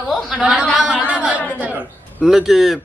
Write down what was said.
மனமார்ந்த வாழ்த்துக்கள். இன்னைக்கு.